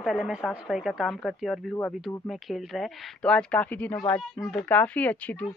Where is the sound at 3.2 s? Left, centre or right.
Left.